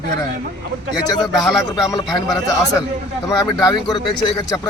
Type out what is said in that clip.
फेरा आहे. याच्या जर 10 लाख रुपये आम्हाला फाईन भरायचा असेल तर मग आम्ही ड्रायव्हिंग करूपेक्षा एका चपरा.